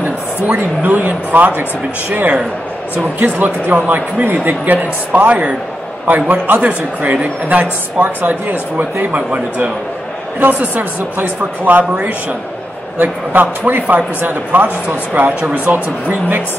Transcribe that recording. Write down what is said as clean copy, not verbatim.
Than 40 million projects have been shared. So when kids look at the online community, they can get inspired by what others are creating, and that sparks ideas for what they might want to do. It also serves as a place for collaboration. Like about 25% of the projects on Scratch are results of remixes.